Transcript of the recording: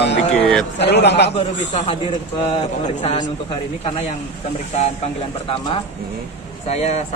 Dikit. Saya bang, baru bisa hadir ke pemeriksaan untuk hari ini karena yang pemeriksaan panggilan pertama saya.